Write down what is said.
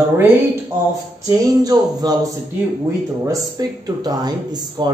The rate of change of velocity with respect to time is called.